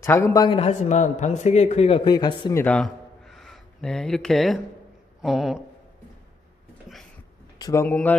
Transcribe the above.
작은 방이긴 하지만 방 3개의 크기가 거의 같습니다. 네, 이렇게 주방 공간을.